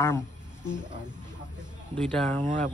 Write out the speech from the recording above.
Arm, দুইটা আৰ্মৰ।